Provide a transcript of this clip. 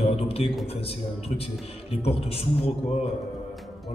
Adopté, quoi. Enfin, c'est un truc, les portes s'ouvrent, quoi.